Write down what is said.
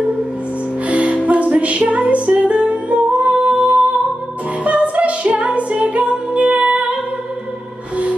Возвращайся домой, возвращайся ко мне.